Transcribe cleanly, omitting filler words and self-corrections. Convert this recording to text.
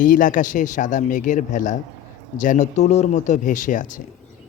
নীল আকাশে সাদা মেঘের ভেলা যেন তুলোর মতো ভেসে আছে।